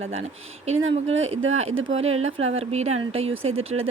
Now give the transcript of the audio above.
ഇനി നമുക്ക് ഇതുപോലെയുള്ള ഫ്ലവർ ബീഡാണ് കേട്ടോ യൂസ് ചെയ്തിട്ടുള്ളത്.